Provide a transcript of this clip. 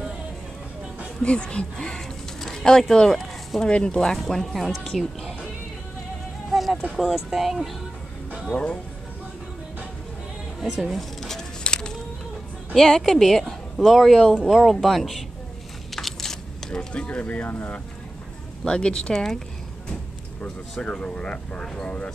I like the little red and black one. That one's cute. Isn't that the coolest thing? Laurel? This one. Yeah, that could be it. Laurel Bunch. You would think it'd be on the luggage tag. Of course, the stickers over that part. Well, that's.